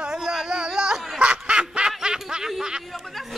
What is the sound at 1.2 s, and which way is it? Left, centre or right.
Quack, right.